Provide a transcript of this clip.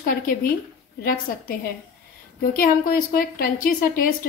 करके भी रख सकते हैं, क्योंकि हमको इसको एक क्रंची सा टेस्ट।